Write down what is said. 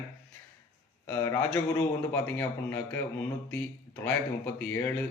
ராஜகுரு வந்து பார்த்தீங்க அப்படின்னாக்க 937.